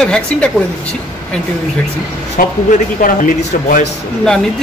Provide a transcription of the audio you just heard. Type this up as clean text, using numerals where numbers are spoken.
ভ্যাকসিনটা করে দিচ্ছি, অ্যান্টিরেবিস ভ্যাকসিন। সব কুকুরেতে কি করা হয়? নির্দিষ্ট বয়স? না, নির্দিষ্ট।